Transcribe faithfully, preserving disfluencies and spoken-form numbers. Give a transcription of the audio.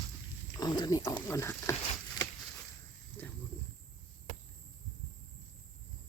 เอาตัวนี้ออกก่อนฮะ จังหมด